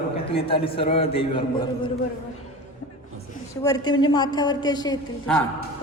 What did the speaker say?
डोक्यातून येतं आणि सरळ देवीवर पडत. बरोबर बरोबर अशी वरती म्हणजे माथ्यावरती अशी येतील. हा.